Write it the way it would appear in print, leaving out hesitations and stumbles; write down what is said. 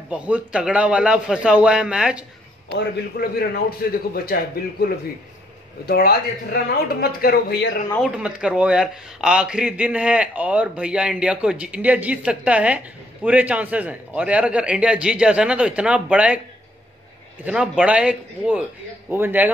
बहुत तगड़ा वाला फंसा हुआ है मैच और बिल्कुल अभी रनआउट से देखो बचा है, बिल्कुल अभी दौड़ा दिया था। रनआउट मत करो भैया, रनआउट मत करवाओ यार, आखिरी दिन है और भैया इंडिया जीत सकता है, पूरे चांसेस हैं। और यार अगर इंडिया जीत जाता है ना तो इतना बड़ा एक वो बन जाएगा।